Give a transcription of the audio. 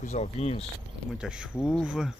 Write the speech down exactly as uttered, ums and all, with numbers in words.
Os ovinhos, muita chuva.